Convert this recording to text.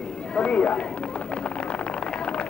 Solia.